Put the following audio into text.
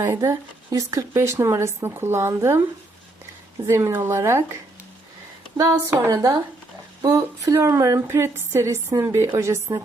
145 numarasını kullandım zemin olarak. Daha sonra da bu Flormar'ın Pretty serisinin bir ojesini.